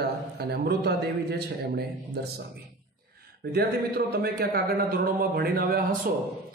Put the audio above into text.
અને અમૃતા દેવી જે છે એમણે દર્શાવી. વિદ્યાર્થી મિત્રો, તમે ક્યાંક આગળના ધોરણોમાં ભણીને આવ્યા હશો.